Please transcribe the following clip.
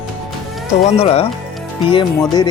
তো বন্ধুরা, পিএম মোদির।